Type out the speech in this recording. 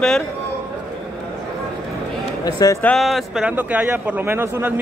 Ver, se está esperando que haya por lo menos unas